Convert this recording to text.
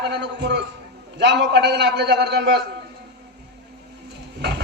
नको करूस, जा मग पाठायचं ना आपल्या जगावर जाऊन बस.